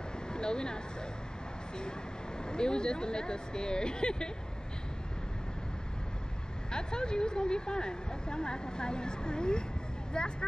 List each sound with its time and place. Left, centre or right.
0.3 s a sound: left
1.8 s speech: left
6.7 s speech: left